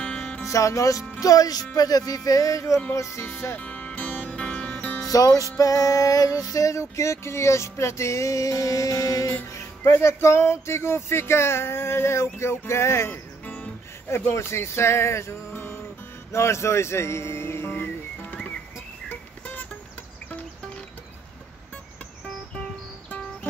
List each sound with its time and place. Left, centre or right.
0.0 s music: centre
0.5 s music: left
2.9 s speech: left
3.6 s music: centre
5.0 s music: left
9.5 s speech: left
15.5 s music: left
16.3 s speech: left